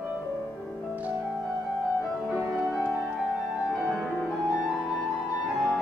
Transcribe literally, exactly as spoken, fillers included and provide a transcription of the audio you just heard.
(no speech)